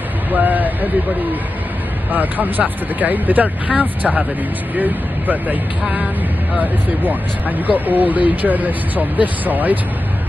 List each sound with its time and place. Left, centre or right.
0.3 s speech: right
2.1 s speech: right
6.6 s speech: right